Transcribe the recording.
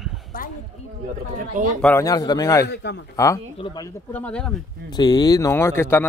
Para bañarse también hay. ¿Ah? Los baños de pura madera, men. Sí, no, es que están.